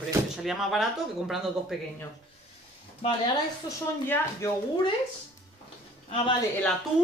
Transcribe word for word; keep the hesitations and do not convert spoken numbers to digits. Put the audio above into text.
Precio. Salía más barato que comprando dos pequeños. Vale, ahora estos son ya yogures. Ah, vale, el atún.